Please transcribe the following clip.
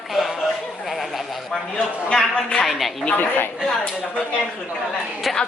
วันนี้เรางานวันนี้ ใครเนี่ยอีนี่คือใคร เพื่ออะไรเลยเราเพื่อแกล้งคืนแค่นั้นแหละ เธอเอา